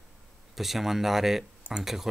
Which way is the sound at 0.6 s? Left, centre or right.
Centre.